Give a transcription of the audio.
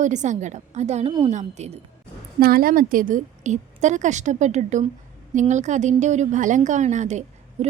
ഒരു സങ്കടം, അതാണ് മൂന്നാമത്തേത്. നാലാമത്തേത്, എത്ര കഷ്ടപ്പെട്ടിട്ടും നിങ്ങൾക്കതിന്റെ ഒരു ഫലം കാണാതെ ഒരു